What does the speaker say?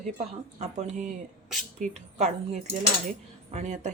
हे पहा, आपण हे पीठ काढून घेतलेलं आहे आणि आता.